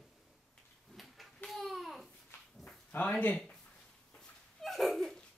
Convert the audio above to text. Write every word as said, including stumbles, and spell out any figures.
耶！好，Andy。